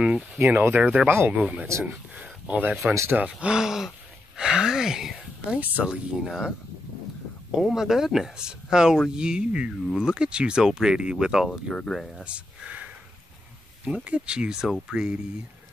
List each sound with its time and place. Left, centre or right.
0.4 s speech: right
1.0 s speech: right
1.3 s speech: centre
1.7 s speech: right
2.1 s speech: centre
5.6 s speech: right
6.2 s speech: centre
7.5 s speech: centre
11.7 s speech: centre
12.3 s a sound: centre
13.8 s speech: centre